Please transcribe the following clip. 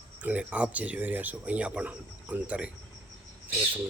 અને આપ જે જોઈ રહ્યા છો, અહીંયા પણ અંતરે સરસ.